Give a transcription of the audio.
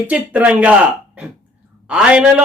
విచిత్రంగా ఆయనలో.